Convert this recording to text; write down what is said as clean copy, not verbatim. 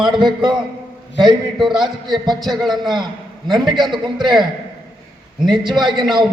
ಮಾಡಬೇಕು. ದಯವಿಟ್ಟು ರಾಜಕೀಯ ಪಕ್ಷಗಳನ್ನು ನಂಬಿಕೊಂಡು ಕುಂತ್ರೆ ನಿಜವಾಗಿ ನಾವು.